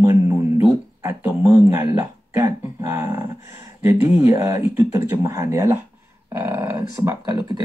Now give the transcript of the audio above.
Menunduk atau mengalahkan. Jadi itu terjemahan dia lah. Sebab kalau kita